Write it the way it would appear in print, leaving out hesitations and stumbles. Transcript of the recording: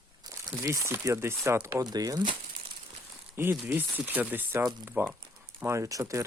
251 і 252. Маю 4.